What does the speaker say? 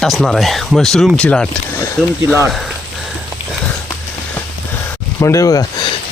असणार आहे मशरूमची लाट. मशरूमची लाट. म्हणजे बघा.